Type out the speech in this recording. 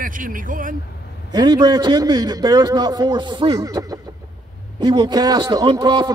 Branch in me, go on. Any branch in me that bears not forth fruit, he will cast the unprofitable.